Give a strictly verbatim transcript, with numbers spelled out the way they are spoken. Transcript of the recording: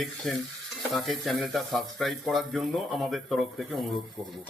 দেখছেন, তাকে চ্যানেলটা সাবস্ক্রাইব করার জন্য আমাদের তরফ থেকে অনুরোধ করব।